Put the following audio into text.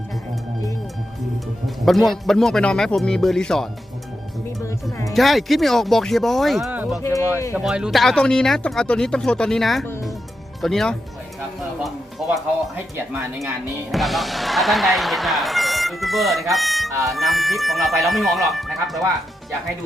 จริง บันม่วงบันม่วงไปนอนไหมผมมีเบอร์รีสอร์ท มีเบอร์ใช่ไหม ใช่คิดไม่ออกบอกเสี่ยบอย บอกเสี่ยบอยเสี่ยบอยรู้ แต่เอาตรงนี้นะ ต้องเอาตัวนี้ต้องโทรตอนนี้นะ เบอร์ ตอนนี้เนาะ ครับเพราะว่าเขาให้เกียรติมาในงานนี้นะครับแล้วถ้าท่านใดเห็นยูทูบเบอร์นะครับนำคลิปของเราไปเราไม่หวงหรอกนะครับ แต่ว่าอยากให้ดู